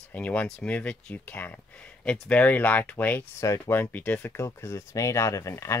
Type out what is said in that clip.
and you want to move it, you can. It's very lightweight, so it won't be difficult because it's made out of an